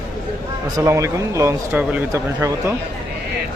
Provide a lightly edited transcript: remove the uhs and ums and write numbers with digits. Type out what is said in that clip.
আসসালামু আলাইকুম, launch travel with আপনার স্বাগত।